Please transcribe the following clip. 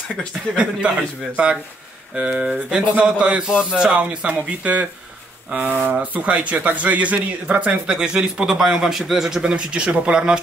Czegoś takiego to nie mieliśmy jeszcze. Tak. Więc no to jest strzał niesamowity. Słuchajcie, także jeżeli, wracając do tego, jeżeli spodobają wam się te rzeczy, będą się cieszyły popularnością,